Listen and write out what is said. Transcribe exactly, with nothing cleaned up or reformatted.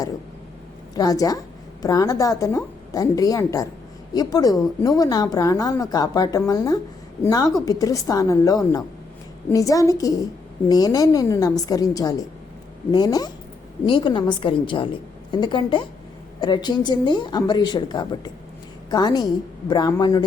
రాజా, ప్రాణదాతను తండ్రి అంటారు. ఇప్పుడు నువ్వు నా ప్రాణాలను కాపాడటం వలన నాకు పితృస్థానంలో ఉన్నావు. నిజానికి నేనే నిన్ను నమస్కరించాలి, నేనే నీకు నమస్కరించాలి. ఎందుకంటే రక్షించింది అంబరీషుడు కాబట్టి. కానీ బ్రాహ్మణుడి.